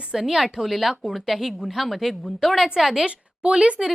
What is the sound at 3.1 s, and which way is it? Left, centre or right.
Speech, right.